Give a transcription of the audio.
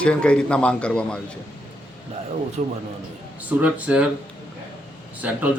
છે અને કઈ રીતના માંગ કરવામાં આવી છે? ડાયો ઓછો બનવાનો. સુરત શહેર સેન્ટ્રલ.